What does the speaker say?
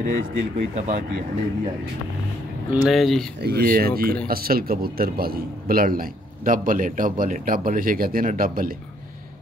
मेरे इस दिल को ही तबाह किया। ले भी आ गए। ले जी। ये है जी असल कबूतरबाजी, blood line, double A double A double A से कहते हैं ना, डबल ए।